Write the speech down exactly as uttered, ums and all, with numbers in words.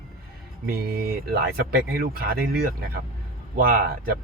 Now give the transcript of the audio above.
มีหลายสเปคให้ลูกค้าได้เลือกนะครับ ว่าจะ